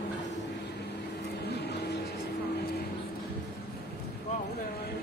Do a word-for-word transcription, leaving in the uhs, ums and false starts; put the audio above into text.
哇，好靚啊！